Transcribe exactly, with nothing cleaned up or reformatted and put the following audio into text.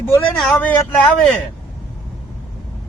બોલે ને આવે એટલે આવે.